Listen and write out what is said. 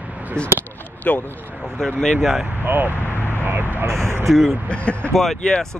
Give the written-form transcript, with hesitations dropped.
Over there, the main guy. Oh, I don't know. Dude. But yeah, so.